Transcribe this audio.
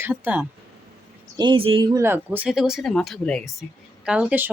খাতা, এই যে এইগুলা গোছাইতে গোছাইতে মাথা ঘুরে গেছে। কালকে।